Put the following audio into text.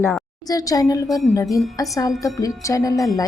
जर चॅनलवर नवीन असाल तर प्लीज चॅनलला लाईक.